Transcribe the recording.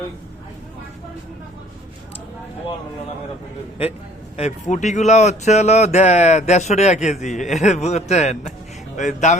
এই পুঁটিগুলা হচ্ছে হলো 150 টাকা কেজি, বুঝছেন? ওই দাম।